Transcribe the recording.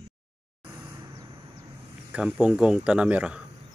Kampung Gong Tanah Merah.